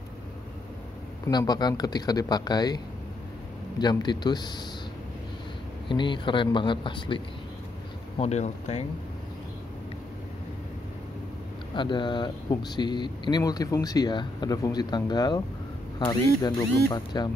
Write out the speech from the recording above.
Penampakan ketika dipakai jam Titus ini keren banget asli. Model tank, ada fungsi, ini multifungsi ya, ada fungsi tanggal, hari, dan 24 jam.